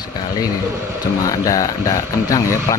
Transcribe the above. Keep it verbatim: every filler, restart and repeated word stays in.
Sekali ini, cuma ndak ndak kencang ya, pelan.